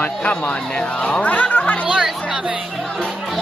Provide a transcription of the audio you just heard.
Come on now. I don't know how to More is coming.